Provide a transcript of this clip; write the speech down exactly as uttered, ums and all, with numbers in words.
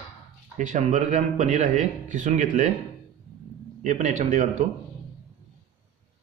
हे शंभर ग्रॅम पनीर आहे, खिसून घेतले, हे पण याच्यामध्ये घालतो.